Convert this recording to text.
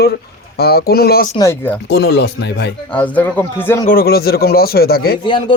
কোনো লস নাই? কোনো লস নাই ভাই। আর যেরকম ফ্রিজিয়ান গরুগুলো যেরকম লস হয়ে থাকে। ফ্রিজিয়ান।